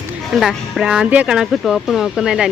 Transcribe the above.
എന്താ പ്രാന്തിയ കണക്ക് ടോപ്പ് നോക്കുന്നതിന്റെ.